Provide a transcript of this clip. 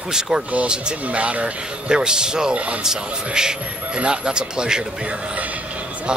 Who scored goals, it didn't matter. They were so unselfish, and that's a pleasure to be around.